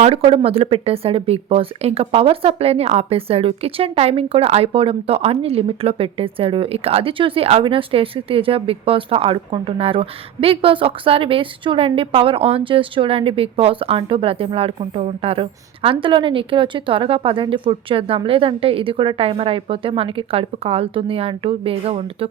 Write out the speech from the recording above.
ఆడుకోవడం మొదలు పెట్టేశాడు బిగ్ బాస్. ఇంకా పవర్ సప్లైని ఆపేశాడు. కిచెన్ టైమింగ్ కూడా అయిపోవడంతో అన్ని లిమిట్లో పెట్టేశాడు. ఇక అది చూసి అవినాష్, టేస్టీ తేజ బిగ్ బాస్తో ఆడుకుంటున్నారు. బిగ్ బాస్ ఒకసారి వేసి చూడండి, పవర్ ఆన్ చేసి చూడండి బిగ్ బాస్ అంటూ బ్రతిమలాడుకుంటూ ఉంటారు. అంతలోనే నిఖిల్ వచ్చి త్వరగా పదండి ఫుడ్ చేద్దాం, లేదంటే ఇది కూడా టైమర్ అయిపోతే మనకి కడుపు కాలుతుంది అంటూ బేగా వండుతూ.